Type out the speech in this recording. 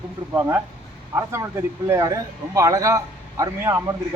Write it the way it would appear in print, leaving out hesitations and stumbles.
கும்பிட்டுருப்பாங்க. அரசமரத்தடி பிள்ளையார் ரொம்ப அழகாக அருமையாக அமர்ந்திருக்காரு.